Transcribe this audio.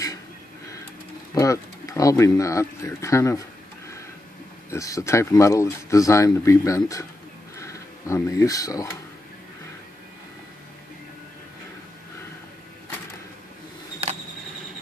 But probably not. They're kind of, it's the type of metal that's designed to be bent on these, so.